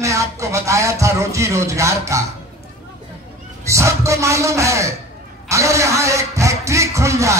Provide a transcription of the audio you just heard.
मैंने आपको बताया था रोजी रोजगार का, सबको मालूम है। अगर यहाँ एक फैक्ट्री खुल जाए।